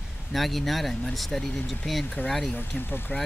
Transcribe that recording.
Naginata. He might have studied in Japan karate or Kempo karate.